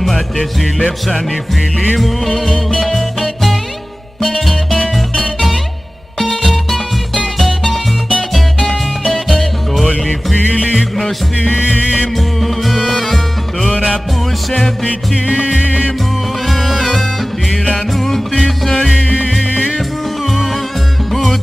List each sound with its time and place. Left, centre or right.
0.0 s music: centre
2.0 s music: centre
12.2 s music: centre
16.4 s music: centre
17.9 s music: centre
19.0 s music: left
20.2 s music: centre